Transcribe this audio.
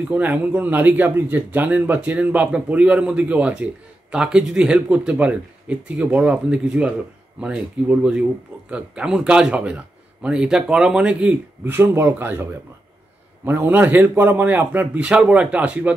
এমন কোনো নারীকে আপনি জানেন বা চেনেন বা আপনার পরিবারের মধ্যে কেউ আছে, তাকে যদি হেল্প করতে পারেন, এর থেকে বড় আপনাদের কিছু আর মানে কি বলবো যে কেমন কাজ হবে না। মানে এটা করা মানে কি ভীষণ বড় কাজ হবে আপনার, মানে ওনার হেল্প করা মানে আপনার বিশাল বড় একটা আশীর্বাদ।